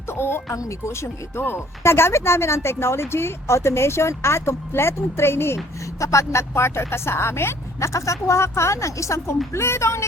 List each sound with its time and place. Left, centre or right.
0.1 s speech: left
6.0 s speech: left
6.5 s speech: left